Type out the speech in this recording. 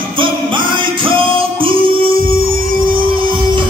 For Michael Booth.